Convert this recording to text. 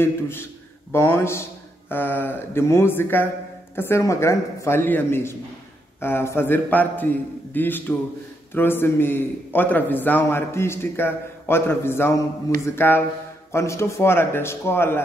Bons de música, está a ser uma grande valia mesmo. Fazer parte disto trouxe-me outra visão artística, outra visão musical. Quando estou fora da escola,